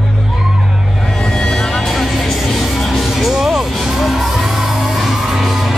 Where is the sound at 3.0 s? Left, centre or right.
Centre.